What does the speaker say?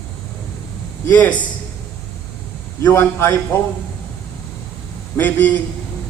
Yes, you want iPhone? Maybe.